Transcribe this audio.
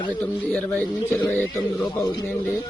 29, 25 నుంచి 29 రూపాయలు అవుతుందండి.